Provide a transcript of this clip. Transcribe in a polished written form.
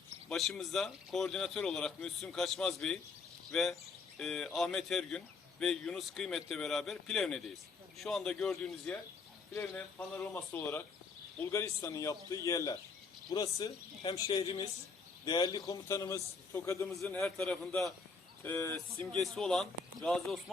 Başımızda koordinatör olarak Müslüm Kaçmaz Bey ve Ahmet Ergün ve Yunus Kıymet'le beraber Plevne'deyiz. Şu anda gördüğünüz yer Plevne panoraması olarak Bulgaristan'ın yaptığı yerler. Burası hem şehrimiz, değerli komutanımız, Tokat'ımızın her tarafında simgesi olan Gazi Osman